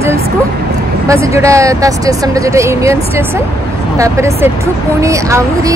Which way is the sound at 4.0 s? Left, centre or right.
Centre.